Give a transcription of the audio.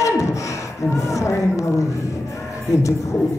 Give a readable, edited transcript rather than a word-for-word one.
And find my way into cold.